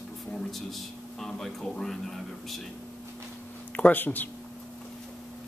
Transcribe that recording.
Performances by Colt Ryan that I've ever seen. Questions?